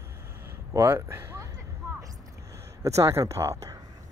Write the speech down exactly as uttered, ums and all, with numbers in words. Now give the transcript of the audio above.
What? What if it pops? It's not gonna pop.